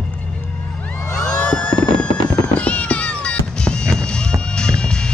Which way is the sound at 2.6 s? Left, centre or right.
Left.